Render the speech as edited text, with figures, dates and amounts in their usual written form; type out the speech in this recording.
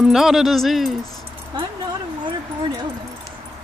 Not a disease. I'm not a waterborne illness.